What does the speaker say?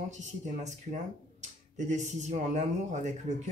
Ici des masculins, des décisions en amour avec le cœur.